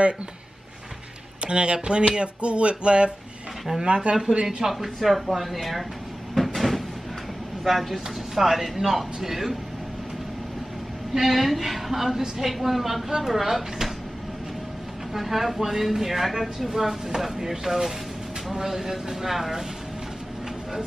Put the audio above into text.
And I got plenty of Cool Whip left. And I'm not going to put any chocolate syrup on there because I just decided not to. And I'll just take one of my cover-ups. I have one in here. I got two boxes up here, so it really doesn't matter. Let's